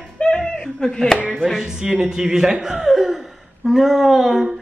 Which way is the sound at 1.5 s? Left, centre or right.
Centre.